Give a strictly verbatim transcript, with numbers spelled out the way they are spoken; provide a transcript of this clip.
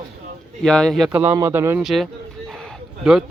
Ya yakalanmadan önce dört.